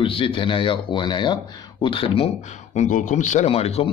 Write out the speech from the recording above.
الزيت هنايا وهنايا وتخدموا. ونقول لكم السلام عليكم.